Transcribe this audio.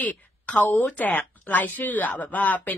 เขาแจกรายชื่ออะแบบว่าเป็น